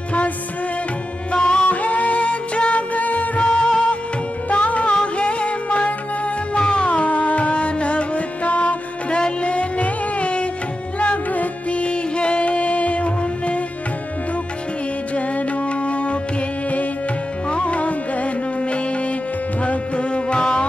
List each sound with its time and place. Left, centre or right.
1.3 s music: left
1.7 s music: left
3.4 s music of bollywood: left
4.5 s music: left
15.1 s music: left
17.5 s music: left